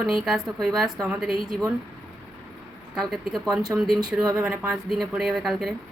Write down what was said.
নেই কাজ তো খইবাস, তো আমাদের এই জীবন। কালকের থেকে পঞ্চম দিন শুরু হবে, মানে 5 দিনে পড়ে যাবে কালকের।